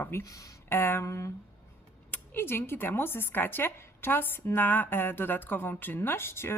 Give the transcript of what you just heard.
I dzięki temu zyskacie czas na dodatkową czynność.